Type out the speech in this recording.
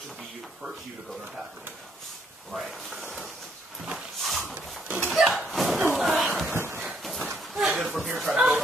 Should be her cue to go to her. Right. And then from here, try to go.